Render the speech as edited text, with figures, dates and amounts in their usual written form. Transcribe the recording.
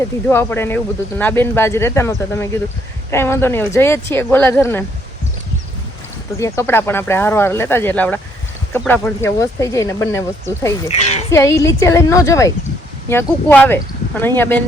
ધોવા પડે ને એવું બધું. તો ના બેન બાજ રહેતા નહોતા, તમે કીધું કાંઈ વાંધો નહીં, હવે જઈએ જ છીએ ગોલાધરને, તો ત્યાં કપડાં પણ આપણે હારવાર લેતા જઈએ, એટલે આપણા કપડાં પણ ત્યાં વોશ થઈ જાય ને બંને વસ્તુ થઈ જાય. ત્યાં એ નીચે લઈને ન જવાય, ત્યાં કુકુ આવે અને અહીંયા બેન.